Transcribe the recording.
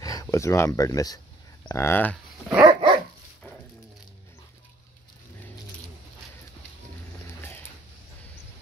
What's wrong, Bertimus? Huh?